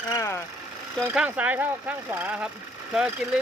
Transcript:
จนข้างซ้ายเท่าข้างขวาครับเรากิน